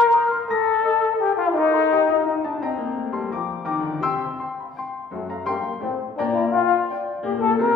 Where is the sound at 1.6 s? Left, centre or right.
Centre.